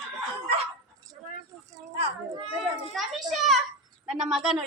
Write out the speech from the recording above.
ನನ್ನ ಮಗ ನೋಡಿ.